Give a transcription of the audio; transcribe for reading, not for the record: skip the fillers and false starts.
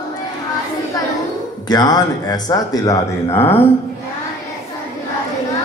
ज्ञान ऐसा दिला देना।